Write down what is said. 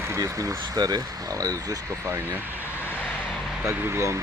W chwili jest -4, ale jest rzeźko fajnie. Tak wygląda.